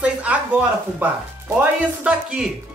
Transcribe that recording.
Vocês agora, fubá. Olha isso daqui.